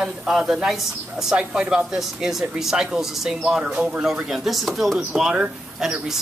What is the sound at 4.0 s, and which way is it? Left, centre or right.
Speech, centre.